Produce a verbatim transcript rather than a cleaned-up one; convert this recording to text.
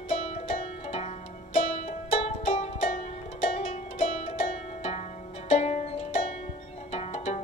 (no speech)